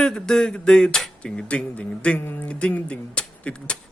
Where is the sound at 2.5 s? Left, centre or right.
Centre.